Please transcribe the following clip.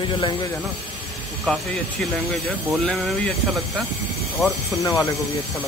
जो लैंग्वेज है ना वो काफ़ी अच्छी लैंग्वेज है, बोलने में भी अच्छा लगता है और सुनने वाले को भी अच्छा लगता है।